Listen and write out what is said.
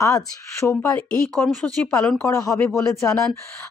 আজ সোমবার এই কর্মসূচি পালন করা হবে বলে জানান।